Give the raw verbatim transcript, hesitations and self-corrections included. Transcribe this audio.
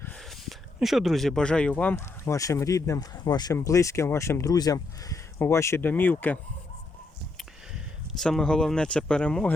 Ну що, друзі, бажаю вам, вашим рідним, вашим близьким, вашим друзям, у ваші домівки. Саме головне — це перемоги.